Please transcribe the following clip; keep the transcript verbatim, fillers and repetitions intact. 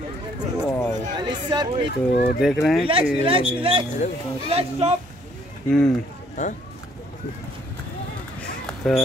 तो देख रहे हैं कि हम्म तो।